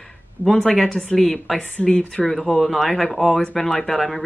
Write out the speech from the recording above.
Once I get to sleep, I sleep through the whole night. I've always been like that. I'm a